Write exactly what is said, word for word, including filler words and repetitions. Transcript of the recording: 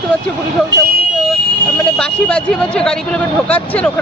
পাচ্ছি police officer, উনি তো মানে বাঁশি বাজিয়ে বাজিয়ে গাড়িগুলোকে ঢোকাচ্ছেন ওখানে।